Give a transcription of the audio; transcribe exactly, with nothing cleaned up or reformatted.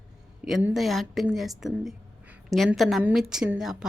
ఎంత యాక్టింగ్ చేస్తుంది, ఎంత నమ్మించింది ఆ.